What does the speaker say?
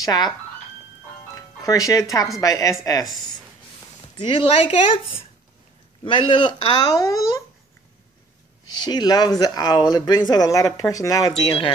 Shop. Crochet Tops by SS. Do you like it? My little owl? She loves the owl. It brings out a lot of personality in her.